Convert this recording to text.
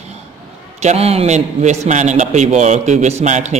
ចឹងមានវាស្មើនឹង12 V គឺវាស្មើគ្នា។